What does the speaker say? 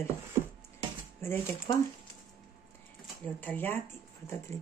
Vedete qua? Li ho tagliati, guardateli.